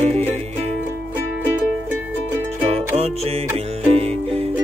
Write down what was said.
Ch'ochili.